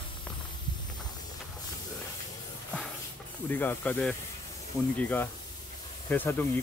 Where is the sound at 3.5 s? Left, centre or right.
Centre.